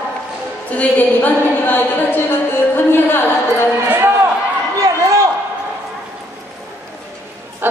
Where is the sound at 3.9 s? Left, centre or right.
Right.